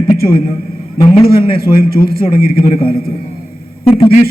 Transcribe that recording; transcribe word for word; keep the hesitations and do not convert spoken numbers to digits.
പഠിപ്പിച്ചോ എന്ന് നമ്മൾ തന്നെ സ്വയം ചോദിച്ചു തുടങ്ങിയിരിക്കുന്ന ഒരു കാലത്ത് ഒരു പുതിയ.